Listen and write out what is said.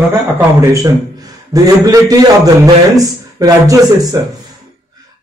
Accommodation. The ability of the lens will adjust itself.